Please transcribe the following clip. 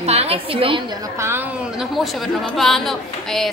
Pagan estipendio, nos pagan, no es mucho, pero nos van pagando.